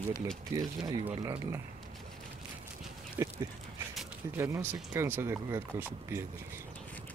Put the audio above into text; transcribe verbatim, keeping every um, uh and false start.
Mover la tierra, igualarla. Ella no se cansa de jugar con sus piedras.